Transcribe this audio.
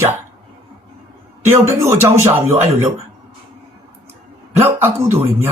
တယောက်တစ်မျိုးအကြောင်းရှာပြီးတော့အဲ့လိုလုပ်တာဘလောက်အကုသိုလ်တွေများ။